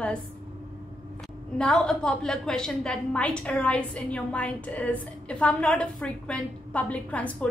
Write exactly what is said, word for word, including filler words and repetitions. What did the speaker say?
Bus. Now, a popular question that might arise in your mind is, if I'm not a frequent public transport